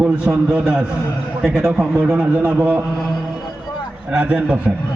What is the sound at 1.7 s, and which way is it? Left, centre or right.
Speech, centre.